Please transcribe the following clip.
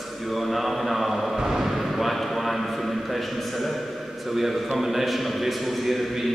You are now in our white wine fermentation cellar. So we have a combination of vessels here. We